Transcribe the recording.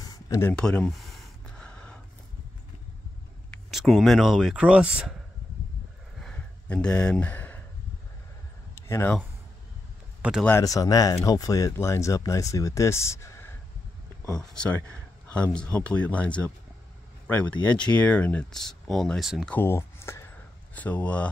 And then put them, screw them in all the way across, and then, you know, put the lattice on that, and hopefully it lines up nicely with this. Oh, sorry. Hopefully it lines up right with the edge here, and it's all nice and cool. So,